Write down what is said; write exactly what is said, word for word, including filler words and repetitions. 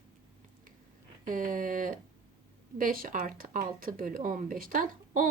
Ee, beş artı altı bölü on beşten on.